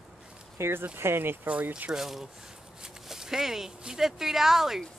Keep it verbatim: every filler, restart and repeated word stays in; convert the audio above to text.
Here's a penny for your trouble. A penny? He said three dollars.